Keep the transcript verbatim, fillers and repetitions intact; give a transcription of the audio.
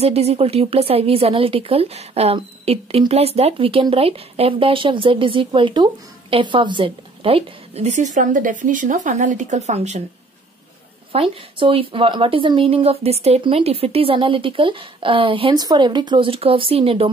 Z is equal to u plus I V is analytical, um, it implies that we can write f dash of z is equal to f of z, right? This is from the definition of analytical function. Fine. So if what is the meaning of this statement? If it is analytical, uh, hence for every closed curve C in a domain